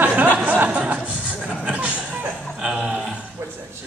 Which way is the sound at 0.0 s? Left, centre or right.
Right.